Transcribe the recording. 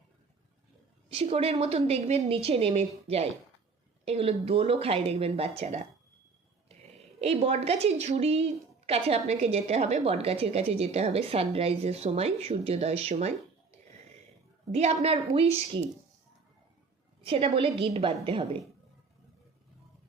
শিকড়ের মতন দেখবেন নিচে নেমে যায়, এগুলো দোলও খায় দেখবেন বাচ্চারা। এই বটগাছের ঝুড়ির কাছে আপনাকে যেতে হবে, বটগাছের কাছে যেতে হবে সানরাইজের সময়, সূর্যোদয়ের সময়। দিয়ে আপনার উইশ কি সেটা বলে গিট বাঁধতে হবে।